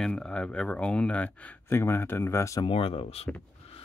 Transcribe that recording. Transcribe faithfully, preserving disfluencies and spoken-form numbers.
I've ever owned. I think I'm gonna have to invest in more of those.